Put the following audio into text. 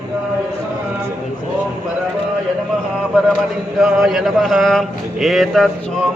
ಓಂ ಪರಮಾಯ ನಮಃ, ಪರಮಲಿಂಗಾಯ ನಮಃ. ಏತತ್.